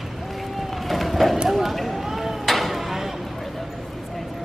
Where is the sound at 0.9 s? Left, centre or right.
Centre.